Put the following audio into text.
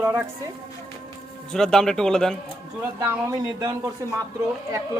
রাখছি। জোড়ার দামটা একটু বলে দেন। জোড়ার দাম আমি নির্ধারণ করছি মাত্র 1।